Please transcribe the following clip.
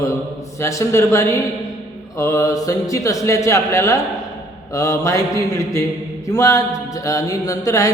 शासन दरबारी संचित असल्याचे आपल्याला माहिती मिळते. किंवा आणि नंतर आहे.